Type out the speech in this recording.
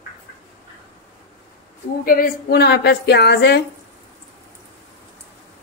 2 table spoon हमारे पास प्याज है।